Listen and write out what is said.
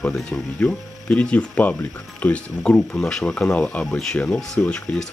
Под этим видео, перейти в паблик, то есть в группу нашего канала AB Channel, ссылочка есть.